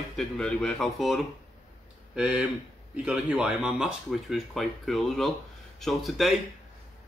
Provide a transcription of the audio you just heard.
Didn't really work out for him. He got a new Iron Man mask, which was quite cool as well. So today,